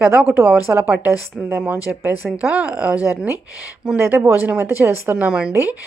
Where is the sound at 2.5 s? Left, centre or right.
Centre.